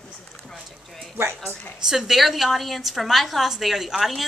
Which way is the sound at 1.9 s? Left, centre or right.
Centre.